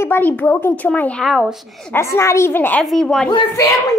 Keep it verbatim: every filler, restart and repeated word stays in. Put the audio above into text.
Everybody broke into my house. That's not even everybody. We're family.